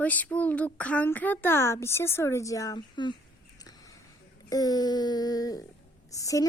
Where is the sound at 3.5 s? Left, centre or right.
Centre.